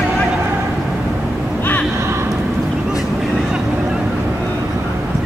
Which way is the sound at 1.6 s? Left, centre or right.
Left.